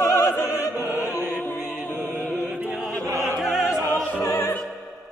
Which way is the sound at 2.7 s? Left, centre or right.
Centre.